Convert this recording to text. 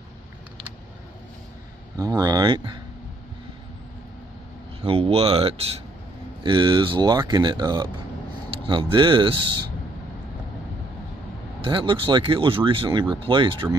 All right. So what is locking it up? Now this, that looks like it was recently replaced, or